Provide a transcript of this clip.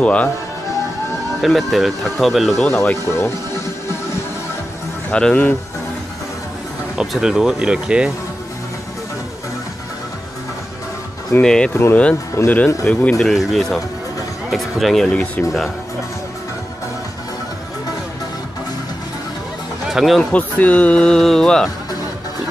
와 헬멧들 닥터벨로도 나와 있고요. 다른 업체들도 이렇게 국내에 들어오는 오늘은 외국인들을 위해서 엑스포장이 열리고 있습니다. 작년 코스와